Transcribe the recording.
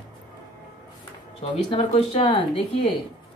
24 number question देखिए।